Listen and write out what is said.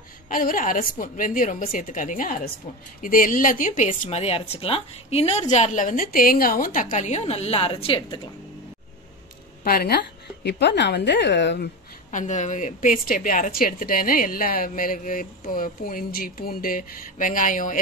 அது ஒரு அரை ஸ்பூன். வெந்தயம் ரொம்ப சேர்த்துக்காதீங்க, அரை ஸ்பூன். இது எல்லாத்தையும் பேஸ்ட் மாதிரி அரைச்சிக்கலாம். இன்னொரு ஜாரில் வந்து தேங்காவும் தக்காளியும் நல்லா அரைச்சி எடுத்துக்கலாம். பாருங்க, இப்போ நான் வந்து அந்த பேஸ்ட் எப்படி அரைச்சி எடுத்துட்டேன்னு எல்லா மிளகு, இஞ்சி, பூண்டு, வெங்காயம்.